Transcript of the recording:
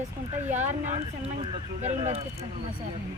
చేసుకుంటా ఈ 6 నెలల చిన్న పిల్లలు బతికించుకుంటున్నా సార్ నేను.